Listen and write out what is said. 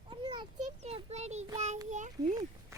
એટલે ચીટે પડી જાય છે.